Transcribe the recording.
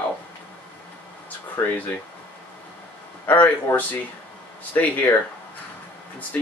It's crazy. Alright, horsey. Stay here. You can stay.